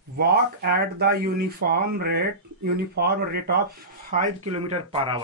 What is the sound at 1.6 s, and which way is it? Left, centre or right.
Speech, right.